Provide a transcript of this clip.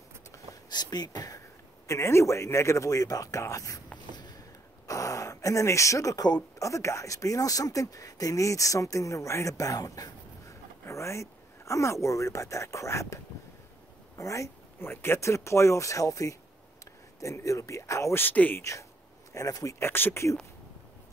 Speak in any way negatively about Goff. And then they sugarcoat other guys. But you know something? They need something to write about. All right? I'm not worried about that crap. All right? I want to get to the playoffs healthy. Then it'll be our stage. And if we execute,